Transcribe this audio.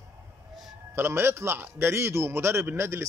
فلما يطلع جاريدو مدرب النادي.